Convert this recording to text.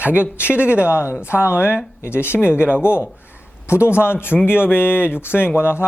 자격 취득에 대한 사항을 이제 심의 의결하고 부동산 중개업의 육성에 관한.